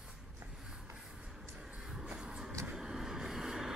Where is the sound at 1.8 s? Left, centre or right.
Centre.